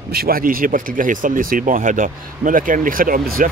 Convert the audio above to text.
مش واحد يجي برك تلقاه يصلي c'est bon هذا. مالا كاين اللي خدعوا بزاف.